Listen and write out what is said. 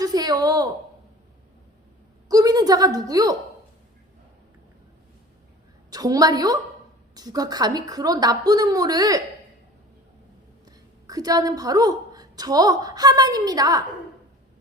주세요. 꾸미는 자가 누구요? 정말이요? 누가 감히 그런 나쁜 음모를? 그 자는 바로 저 하만입니다.